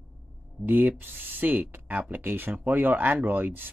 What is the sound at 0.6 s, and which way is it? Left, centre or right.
Speech, right.